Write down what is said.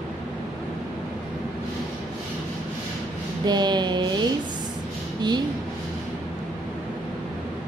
10 e.